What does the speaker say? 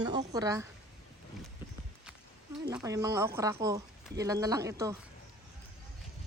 Ng okra. Ay, naku, yung mga okra ko. Ilan na lang ito.